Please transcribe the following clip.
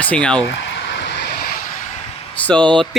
Singaw. So,